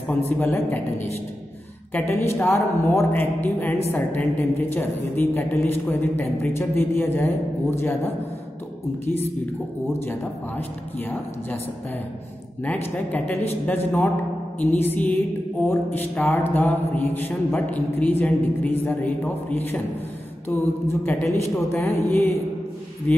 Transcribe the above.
Responsible है catalyst. Catalyst are more active and certain temperature. यदि catalyst को यदि टेम्परेचर दे दिया जाए और ज़्यादा तो उनकी स्पीड को और ज़्यादा फास्ट किया जा सकता है। नेक्स्ट है catalyst does not initiate or start the reaction but increase and decrease the rate of reaction. तो जो कैटलिस्ट होते हैं ये।